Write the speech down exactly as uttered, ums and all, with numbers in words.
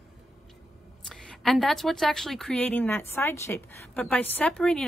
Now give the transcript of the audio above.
And that's what's actually creating that side shape. But by separating